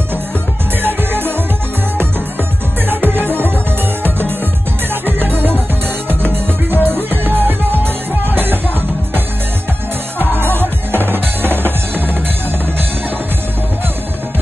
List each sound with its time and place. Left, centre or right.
0.8 s music: right
5.0 s music: right
10.3 s music: right